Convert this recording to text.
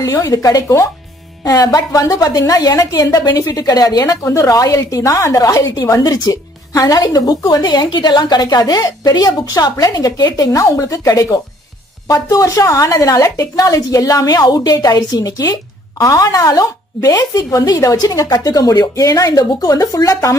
இது கிடைக்கும். பட் வந்து பாத்தீங்கன்னா எனக்கு எந்த பெனிஃபிட்டும் கிடையாது. எனக்கு வந்து ராயல்டி தான், அந்த ராயல்டி வந்துருச்சு. அதனால இந்த புக் வந்து என்கிட்ட எல்லாம் கிடைக்காது. பெரிய புக் ஷாப்ல நீங்க கேட்டீங்கன்னா உங்களுக்கு கிடைக்கும். 10 வருஷம் ஆனதுனால டெக்னாலஜி எல்லாமே அவுடேட் ஆயிருச்சு இன்னைக்கு. ஆனாலும் பேசிக் வந்து இதை வச்சு நீங்க கத்துக்க முடியும். ஏன்னா இந்த புக் வந்து ஃபுல்லா தமிழ்.